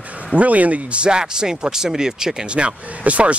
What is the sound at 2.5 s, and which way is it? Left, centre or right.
Speech, right.